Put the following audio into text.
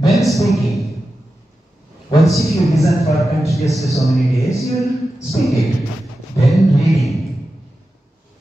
Then speaking. Once if you listen for continuously so many days, you will speak it. Then reading.